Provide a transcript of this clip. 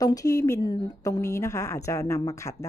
ตรงที่มิลตรงนี้นะคะ อาจจะนำมาขัดได้